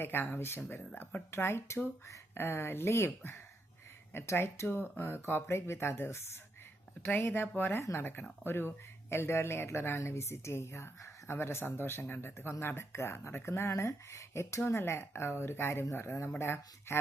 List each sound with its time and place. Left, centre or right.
0.0 s speech: left